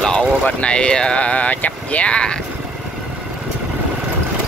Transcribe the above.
Lộ bên này chấp giá.